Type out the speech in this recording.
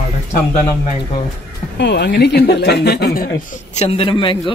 ചന്ദനം മാംഗോ. ഓ, അങ്ങനെയൊക്കെ ഉണ്ടല്ലേ? ചന്ദനം മാംഗോ.